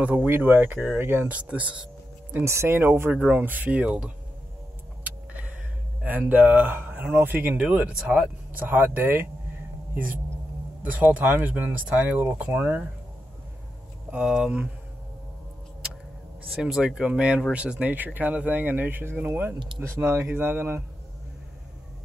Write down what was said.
With a weed whacker against this insane overgrown field. And I don't know if he can do it. It's hot. It's a hot day. This whole time he's been in this tiny little corner. Seems like a man versus nature kind of thing, and nature's gonna win. He's not gonna.